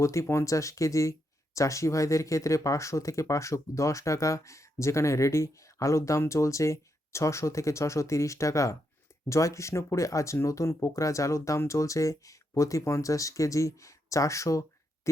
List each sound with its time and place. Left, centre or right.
0.0 s speech: left